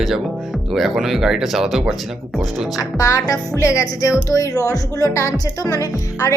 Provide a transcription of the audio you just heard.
যাব। তো এখন আমি গাড়িটা চালাতেও পারছি না, খুব কষ্ট হচ্ছে। আর পাটা ফুলে গেছে যেহেতু ওই রসগুলো টানছে তো, মানে আর।